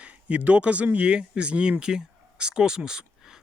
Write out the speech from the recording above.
І доказом є знімки з космосу.